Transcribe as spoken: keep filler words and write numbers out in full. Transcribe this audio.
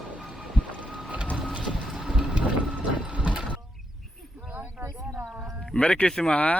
Merry Christmas.